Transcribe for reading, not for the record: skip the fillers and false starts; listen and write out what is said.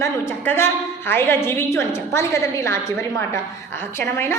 నువ్వు చక్కగా హాయిగా జీవించు అని చెప్పాలి కదండి ఇలా చివరి మాట. ఆ క్షణమైనా.